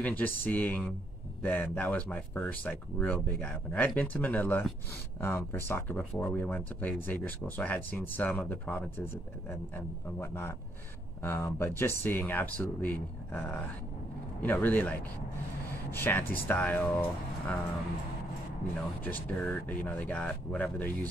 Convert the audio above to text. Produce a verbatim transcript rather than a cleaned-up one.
Even just seeing then, that was my first like real big eye opener. I had been to Manila um, for soccer before. We went to play Xavier School, so I had seen some of the provinces and, and, and whatnot. Um, but just seeing absolutely, uh, you know, really like shanty style, um, you know, just dirt, you know, they got whatever they're using.